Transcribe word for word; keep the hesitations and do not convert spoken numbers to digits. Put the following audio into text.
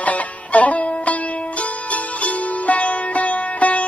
(no speech)